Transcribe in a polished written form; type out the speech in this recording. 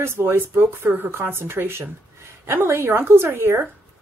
Voice broke through her concentration. "Emily, your uncles are here."